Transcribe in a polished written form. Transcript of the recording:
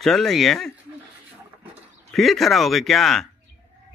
चल रही है, फिर खराब हो गई क्या?